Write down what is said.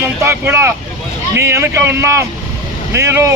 అంతా కూడా మీ వెనుక ఉన్నాం. మీరు.